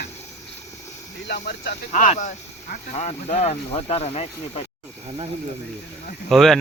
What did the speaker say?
લીલા મરચા કેટલા ભાઈ? 8, 10 વધારે નાખની પછી. હવે.